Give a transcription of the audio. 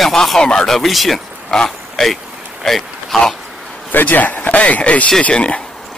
电话号码的微信啊，哎，哎，好，再见，哎哎，谢谢你。